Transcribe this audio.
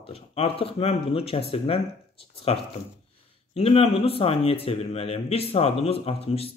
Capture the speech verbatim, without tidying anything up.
Artıq mən bunu kəsirdən çıxartdım. İndi mən bunu saniyəyə çevirməliyəm. Bir saatımız altmış.